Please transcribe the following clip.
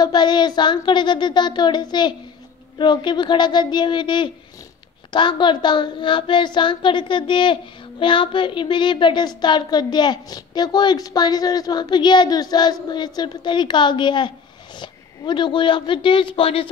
तो पहले ये सांड खड़े कर देता हूँ, थोड़े से रोके भी खड़ा कर दिया मैंने। काम करता हूँ यहाँ पे सांड खड़े कर दिए और यहाँ पे मैंने बैटल स्टार्ट कर दिया है। देखो एक स्पाइनोसॉरस वहाँ पे गया है, दूसरा स्पाइनोसॉरस पता नहीं कहाँ गया है। वो देखो यहाँ पे तीन स्पाइनोसॉरस।